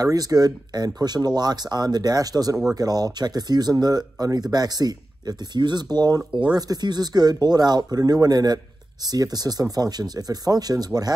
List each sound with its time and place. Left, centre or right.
0.0 s speech: right